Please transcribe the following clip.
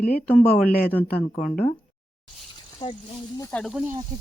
ಇಲ್ಲಿ ತುಂಬ ಒಳ್ಳೆಯದು ಅಂತ ಅಂದ್ಕೊಂಡು. ಇಲ್ಲಿ ತಡಗುಣಿ ಹಾಕಿ.